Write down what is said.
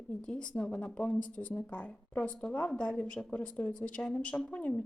І дійсно вона повністю зникає. Просто вау, далі вже користуюсь звичайним шампунем.